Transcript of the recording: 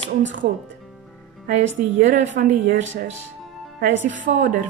Ons God. Hy is die Here van die heersers. Hy is die Vader.